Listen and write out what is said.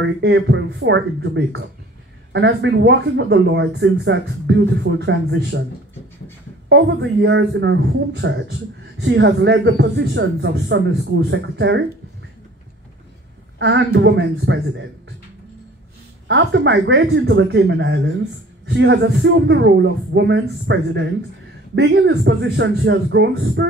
April 4 in Jamaica, and has been walking with the Lord since that beautiful transition. Over the years in her home church, she has led the positions of Sunday School Secretary and Women's President. After migrating to the Cayman Islands, she has assumed the role of Women's President. Being in this position, she has grown spiritually.